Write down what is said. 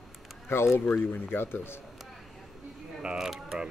How old were you when you got those? Probably.